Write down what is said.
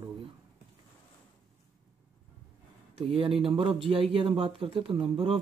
हो गया। तो ये यानी number of GI की हम बात करते हैं तो नंबर ऑफ